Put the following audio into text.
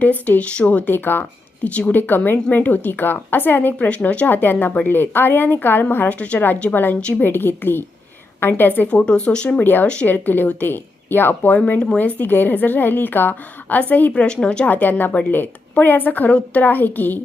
Stage show होते का? तिची कुठे कमिटमेंट होती का? असे अनेक प्रश्न चाहत्यांना पडलेत. आर्याने काल महाराष्ट्राच्या राज्यपालांची भेट घेतली आणि त्याचे फोटो सोशल मीडियावर शेअर केले होते. या अपॉइंटमेंटमुळेच ती गैरहजर राहिली का, असेही प्रश्न चाहत्यांना पडलेत. पण याचं खरं उत्तर आहे की.